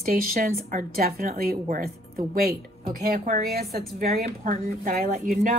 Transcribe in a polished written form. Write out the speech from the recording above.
Are definitely worth the wait. Okay, Aquarius, that's very important that I let you know.